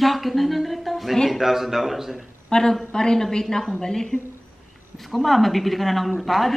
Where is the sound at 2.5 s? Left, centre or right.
Left.